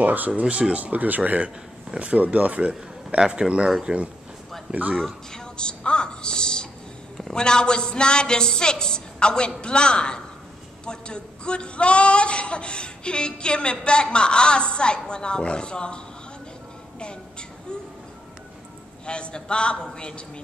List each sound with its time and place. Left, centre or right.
0.0 s speech: right
0.4 s speech: right
0.9 s speech: right
3.2 s speech: centre
5.0 s music: centre
7.3 s a man's voice: centre
17.0 s music: centre
19.0 s speech: centre